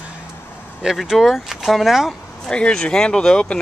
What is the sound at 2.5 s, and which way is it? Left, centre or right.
Speech, centre.